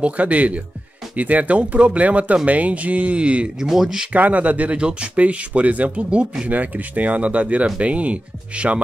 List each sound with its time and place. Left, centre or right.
0.0 s speech: right
3.6 s speech: centre
4.1 s speech: right